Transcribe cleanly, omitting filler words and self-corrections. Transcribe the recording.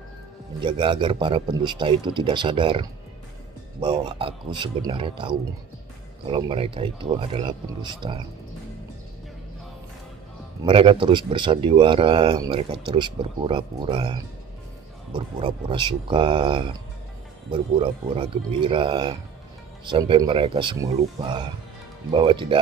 Menjaga agar para pendusta itu tidak sadar bahwa aku sebenarnya tahu kalau mereka itu adalah pendusta. Mereka terus bersandiwara, mereka terus berpura-pura, berpura-pura suka, berpura-pura gembira, sampai mereka semua lupa bahwa tidak